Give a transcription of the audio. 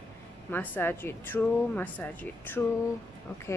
Massage it through, massage it through. Okay.